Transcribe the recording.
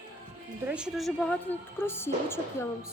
До речі, дуже багато тут кросівочок, я вам.